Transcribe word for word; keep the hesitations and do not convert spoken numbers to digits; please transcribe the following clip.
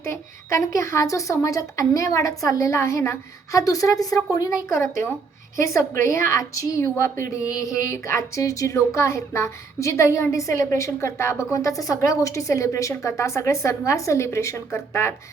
कारण की हा जो समाजात अन्याय वाढत चाललेला आहे ना, हा दुसरा तिसरा कोणी नाही करत आहे हो. हे सगळे आजची युवा पिढी, हे आजचे जी लोकं आहेत ना, जी दहीहंडी सेलिब्रेशन करतात, भगवंताचं सगळ्या गोष्टी सेलिब्रेशन करतात, सगळे सणवार सेलिब्रेशन करतात.